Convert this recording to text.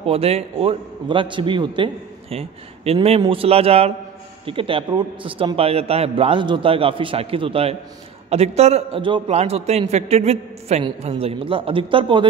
पौधे और वृक्ष भी होते हैं। इनमें मूसला झाड़, ठीक है, टैपरूट सिस्टम पाया जाता है, ब्रांच्ड होता है, काफ़ी शाखित होता है। अधिकतर जो प्लांट्स होते हैं infected with fungi, मतलब अधिकतर पौधे।